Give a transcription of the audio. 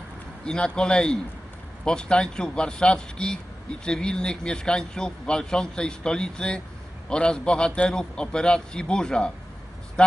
I na kolei, powstańców warszawskich i cywilnych mieszkańców walczącej stolicy oraz bohaterów operacji Burza.